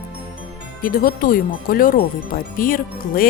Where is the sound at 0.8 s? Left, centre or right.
Left.